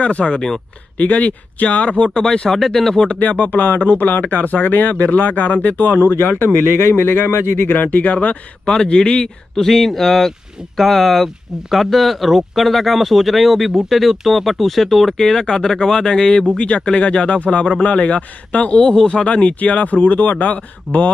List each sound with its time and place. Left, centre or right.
0.0 s a man's voice: left
2.1 s a man's voice: left
2.5 s speech: centre
3.2 s speech: left
6.1 s speech: left
7.7 s speech: left
8.6 s a man's voice: left
9.6 s a man's voice: centre; by 18.9 s left
19.2 s a man's voice: left